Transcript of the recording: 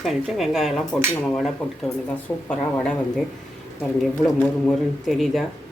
பண்ணிவிட்டு வெங்காயம்லாம் போட்டு நம்ம வடை போட்டுக்க வேண்டியதான். சூப்பராக வடை வந்து பாருங்கள் எவ்வளோ மொறு மொறுன்னு தெரியுதா?